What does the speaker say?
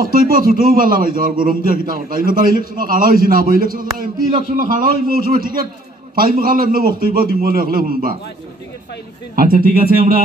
বক্তব্য ছোটও বালা পাইছে, আর গরম দিয়া কিতা করতা। ইনো তার ইলেকশনো খাড়া অইছি না, ইলেকশনো এমপি ইলেকশনো খাড়া অইমু, ওই সময় টিকিট পাইমু, খালো এমনে বক্তব্য দিমু, অনে হকলে হুনবা। আচ্ছা, ঠিক আছে, আমরা।